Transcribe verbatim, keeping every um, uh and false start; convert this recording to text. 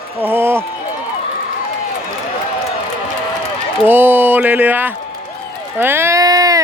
โอ้โห โอ้เรือเรือ เอ้ย。